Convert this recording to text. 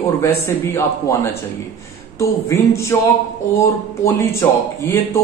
और वैसे भी आपको आना चाहिए। तो विन चौक और पोली चौक ये तो